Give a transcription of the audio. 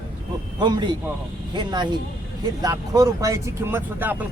कोंबडी हे नाही, ही लाखो रुपयाची किंमत सुद्धा आपण.